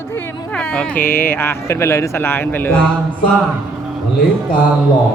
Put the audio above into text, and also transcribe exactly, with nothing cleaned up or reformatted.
ทีมค่ะ โอเค อ่ะ ขึ้นไปเลยนุสลาขึ้นไปเลย การสร้างหรือการหล่อ